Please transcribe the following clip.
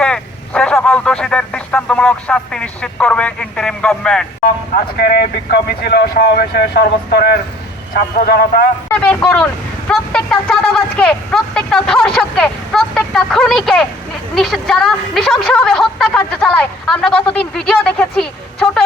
সে সকল দোষীদের দৃষ্টান্তমূলক শাস্তি নিশ্চিত করবে ইন্টারিম গভর্নমেন্ট। আজকের এই বিক্ষোভ মিছিল ও সমাবেশে সর্বস্তরের ছাত্র জনতা বের করুন প্রত্যেকটা চাঁদাবাজকে, প্রত্যেকটা ধর্ষককে, প্রত্যেকটা খুনিকে, যারা নৃশংসভাবে হত্যাকার্য চালায়। আমরা গতদিন ভিডিও দেখেছি, ছোট।